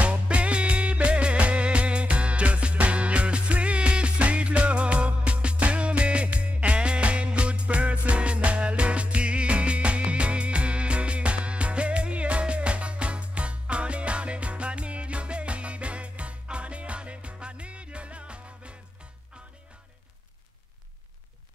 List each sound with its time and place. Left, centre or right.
0.0 s music: right